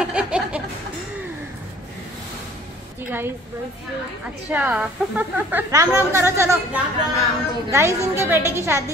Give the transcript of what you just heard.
जी guys बस अच्छा राम राम करो, चलो गाइस इनके बेटे की शादी।